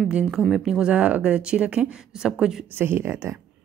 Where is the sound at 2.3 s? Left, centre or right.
Centre.